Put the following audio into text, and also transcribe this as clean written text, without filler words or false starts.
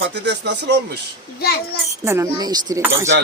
Patates nasıl olmuş? Güzel. Ben onu değiştireyim. Güzel.